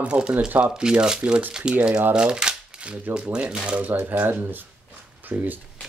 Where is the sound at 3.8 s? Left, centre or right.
Right.